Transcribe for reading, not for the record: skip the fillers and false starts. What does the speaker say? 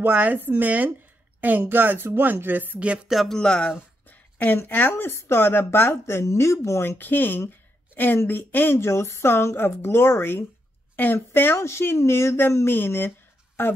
Wise men and God's wondrous gift of love. And Alice thought about the newborn king and the angel's song of glory, and found she knew the meaning of